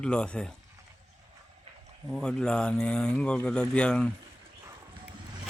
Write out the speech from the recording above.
વડલો છે, વડલા અને હિંગોળગઢ અભયારણ્ય.